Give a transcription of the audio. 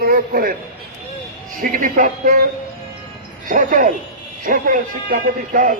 অনুরোধ করেন। স্বীকৃতিপ্রাপ্ত সচল সকল শিক্ষা প্রতিষ্ঠান।